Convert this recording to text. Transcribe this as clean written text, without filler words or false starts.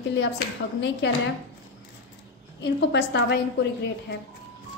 के लिए आपसे भागने क्या है, इनको पछतावा है, इनको रिग्रेट है।